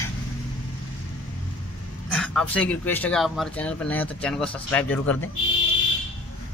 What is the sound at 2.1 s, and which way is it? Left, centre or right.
Speech, centre.